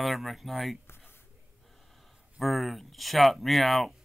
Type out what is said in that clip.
McKnight for shouting me out.